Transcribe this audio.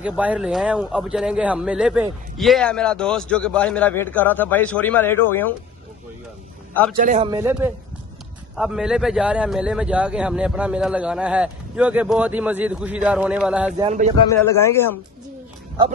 के बाहर ले आया हूँ। अब चलेंगे हम मेले पे। ये है मेरा दोस्त जो कि बाहर मेरा वेट कर रहा था। भाई सॉरी मैं लेट हो गया हूँ। अब चले हम मेले पे। अब मेले पे जा रहे हैं, मेले में जाके हमने अपना मेला लगाना है जो कि बहुत ही मजीद खुशीदार होने वाला है। जैन भाई अपना मेला लगाएंगे हम।